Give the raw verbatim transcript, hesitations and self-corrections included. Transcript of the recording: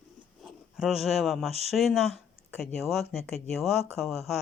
Рожева машина, Каділак, не Каділак, але гарна.